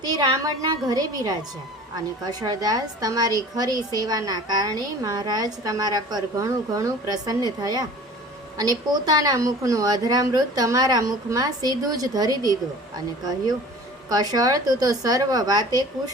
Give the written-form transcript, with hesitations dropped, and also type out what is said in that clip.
તે રામણના ઘરે બિરાજ્યા અને કશળદાસ, તમારી ખરી સેવાના કારણે મહારાજ તમારા પર ઘણું ઘણું પ્રસન્ન થયા અને પોતાના મુખનું અધરામૃત તમારા મુખમાં સીધું જ ધરી દીધું અને કહ્યું, કશળ, તું તો સર્વ વાતે કુશળ.